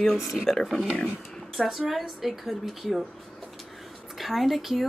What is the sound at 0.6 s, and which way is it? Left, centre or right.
Speech, centre.